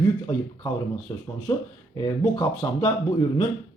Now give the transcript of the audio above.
Büyük ayıp kavramı söz konusu. Bu kapsamda bu ürünün